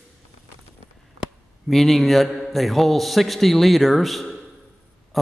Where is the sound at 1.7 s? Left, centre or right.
Centre.